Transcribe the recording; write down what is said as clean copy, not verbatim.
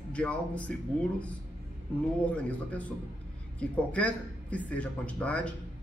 De algo seguros no organismo da pessoa. Que qualquer que seja a quantidade,